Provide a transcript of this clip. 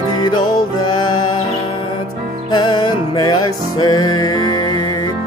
Did all that, and may I say,